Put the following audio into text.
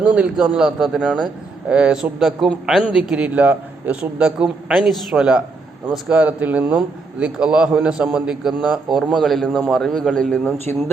നിൽക്കുക എന്നുള്ള അർത്ഥത്തിനാണ് സുദ്ദക്കും അൻ ദിക്രില്ല, സുദ്ദക്കും അനിസ്വല, നമസ്കാരത്തിൽ നിന്നും അള്ളാഹുവിനെ സംബന്ധിക്കുന്ന ഓർമ്മകളിൽ നിന്നും അറിവുകളിൽ നിന്നും ചിന്ത.